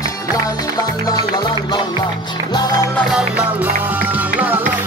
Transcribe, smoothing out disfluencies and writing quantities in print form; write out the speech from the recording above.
La la la la la la la la la la la la la.